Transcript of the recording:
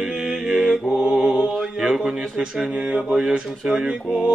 Его, яко несть лишения боящимся Его.